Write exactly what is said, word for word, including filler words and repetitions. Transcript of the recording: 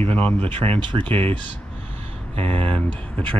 Even on the transfer case, and the